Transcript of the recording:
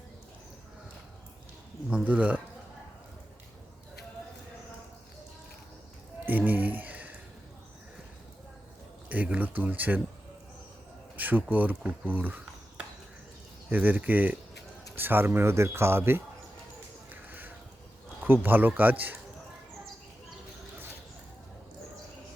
বন্ধুরা, ইনি এগুলো তুলছেন, শূকর কুকুর এদেরকে সারমেয়দের খাওয়াবে। খুব ভালো কাজ।